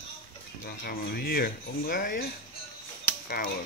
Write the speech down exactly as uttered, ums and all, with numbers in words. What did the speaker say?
Dan gaan we hem hier omdraaien. Vouwen.